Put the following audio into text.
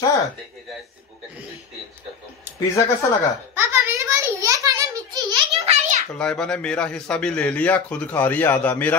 Pizza कैसा लगा? पापा मैंने बोली ये खाना मिर्ची ये क्यों खा रही है? तो लाइबा ने मेरा हिस्सा भी ले लिया, खुद खा रही है आधा, मेरा।